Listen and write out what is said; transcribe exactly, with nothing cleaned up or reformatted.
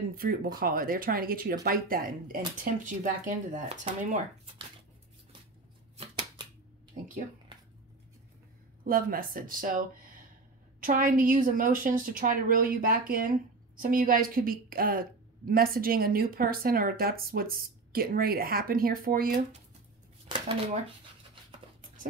Fruit, we'll call it. They're trying to get you to bite that and, and tempt you back into that. Tell me more. Thank you. Love message. So trying to use emotions to try to reel you back in. Some of you guys could be uh, messaging a new person, or that's what's getting ready to happen here for you. Tell me more. Some